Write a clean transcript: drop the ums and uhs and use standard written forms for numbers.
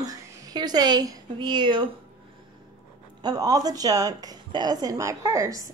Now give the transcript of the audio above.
Here's a view of all the junk that was in my purse.